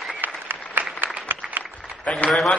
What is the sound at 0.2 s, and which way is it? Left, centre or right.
Applause, right.